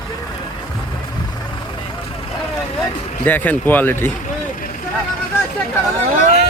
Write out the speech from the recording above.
দেখেন কোয়ালিটি।